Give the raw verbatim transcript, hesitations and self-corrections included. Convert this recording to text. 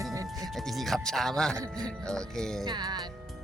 จริงๆขับช้ามาก โอเค ค่ะ